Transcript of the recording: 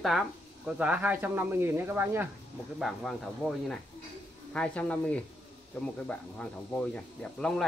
8 có giá 250.000 nhé các bác nhá. Một cái bảng hoàng thảo vôi như này, 250.000 cho một cái bảng hoàng thảo vôi này, đẹp long lanh.